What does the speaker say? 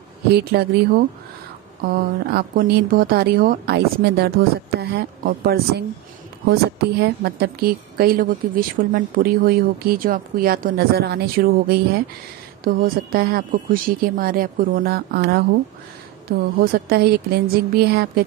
Heat लग रही हो और आपको नींद बहुत आ रही हो, आइस में दर्द हो सकता है और पर्सिंग हो सकती है, मतलब कि कई लोगों की विश फुलफिलमेंट पूरी हुई हो कि जो आपको या तो नज़र आने शुरू हो गई है, तो हो सकता है आपको खुशी के मारे आपको रोना आ रहा हो। तो हो सकता है ये क्लिनजिंग भी है आपके।